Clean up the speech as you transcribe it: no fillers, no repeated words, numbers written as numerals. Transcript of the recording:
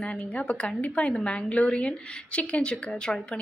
நீங்கள் அப்போ கண்டிப்பாக இந்த மேங்களூரியன் சிக்கன் சுக்கா ட்ரை பண்ணி.